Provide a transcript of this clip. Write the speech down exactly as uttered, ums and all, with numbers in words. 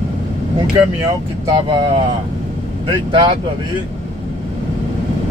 Um caminhão que estava deitado ali.